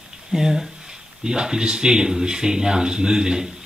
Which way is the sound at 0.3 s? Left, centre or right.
Centre.